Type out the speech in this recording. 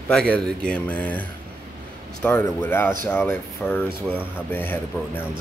Back at it again, man. Started without y'all at first. Well, I been had it broke down.